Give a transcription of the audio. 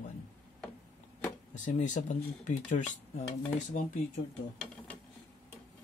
Kasi may isa pang feature to.